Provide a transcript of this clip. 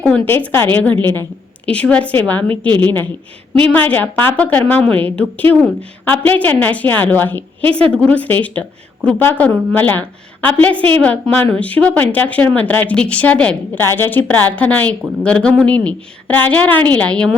कोणतेच कार्य घडले नाही. ईश्वर सेवा मी केली नाही. मी माझ्या पापकर्मामुळे दुःखी होऊन आपल्या चरणाशी आलो आहे. हे सद्गुरू श्रेष्ठ, कृपा करून मला आपल्या सेवक मानून शिवपंचाक्षर मंत्राची दीक्षा द्यावी. राजाची प्रार्थना ऐकून गर्गमुनींनी राजा राणीला यमुना